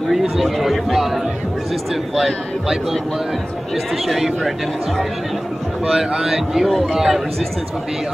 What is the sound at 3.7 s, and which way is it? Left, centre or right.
Speech, centre.